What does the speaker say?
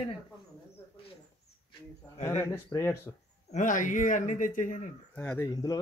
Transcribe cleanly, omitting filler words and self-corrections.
ఎవరండి స్ప్రేయర్స్? అయ్యి అన్నీ తెచ్చేసానండి. అదే ఇందులో.